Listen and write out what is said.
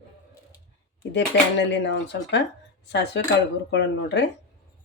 ಇದೇ ಪ್ಯಾನಲ್ಲಿ ನಾವು ಒಂದು ಸ್ವಲ್ಪ ಸಾಸಿವೆ ಕಾಳು ಹುರ್ಕೊಳ್ಳೋಣ ನೋಡ್ರಿ.